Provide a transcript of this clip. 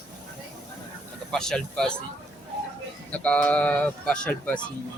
Nakapasyal pa si.